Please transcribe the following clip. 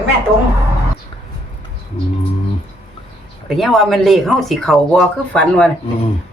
แม่ตรง อืม ก็ยังว่ามันเลขเฮาสิเข้าบ่คือฝันว่า